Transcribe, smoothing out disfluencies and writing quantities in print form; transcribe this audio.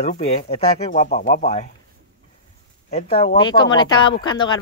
Rupi, ¿eh? Esta es que guapa, guapa, ¿eh? Esta es guapa, ¿Ves cómo le estaba buscando?